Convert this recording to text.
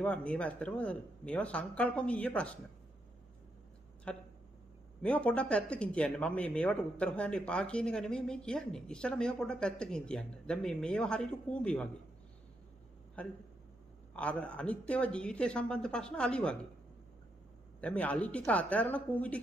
මේවා ඇත්තටම මේවා සංකල්පමීය ප්‍රශ්න. හරි. මේවා පොඩ්ඩක් පැත්තකින් තියන්න. මම මේවට උත්තර හොයන්න එපා කියන එක නෙමෙයි මේ කියන්නේ. ඉස්සෙල්ලා මේවා පොඩ්ඩක් පැත්තකින් තියන්න. දැන් මේවා හරියට කූඹි වගේ. හරිද? අර අනිත් ඒවා ජීවිතය සම්බන්ධ ප්‍රශ්න අලි වගේ. දැන් මේ අලි ටික අතෑරලා කූඹි ටික.